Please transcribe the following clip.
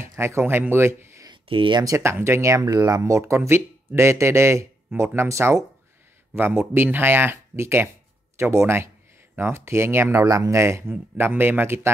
2020 thì em sẽ tặng cho anh em là một con vít DTD 156 và một pin 2A đi kèm cho bộ này. Đó, thì anh em nào làm nghề đam mê Makita.